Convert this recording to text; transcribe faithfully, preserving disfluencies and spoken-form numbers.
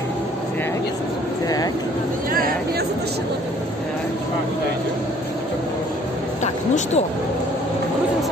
Так, так, так, так. Так, ну что, крутимся.